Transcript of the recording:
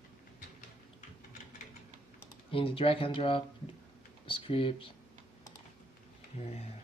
In the drag and drop script,